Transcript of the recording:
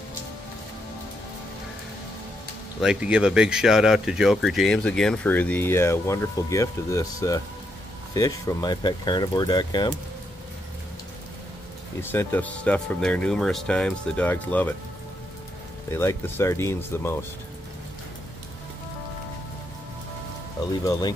I'd like to give a big shout out to Joker James again for the wonderful gift of this fish from mypetcarnivore.com. He sent us stuff from there numerous times. The dogs love it. They like the sardines the most. I'll leave a link